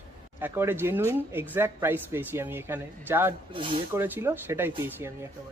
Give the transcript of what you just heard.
একেবারে genuine exact price পেয়েছি আমি এখানে, যা ইয়ে করেছিল সেটাই পেয়েছি আমি একেবারে।